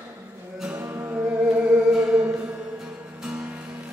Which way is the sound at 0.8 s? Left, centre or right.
Right.